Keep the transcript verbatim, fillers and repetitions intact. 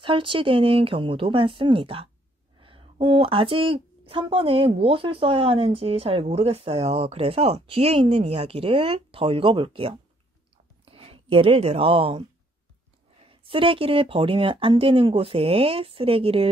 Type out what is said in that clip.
설치되는 경우도 많습니다. 어, 아직 삼 번에 무엇을 써야 하는지 잘 모르겠어요. 그래서 뒤에 있는 이야기를 더 읽어볼게요. 예를 들어 쓰레기를 버리면 안 되는 곳에 쓰레기를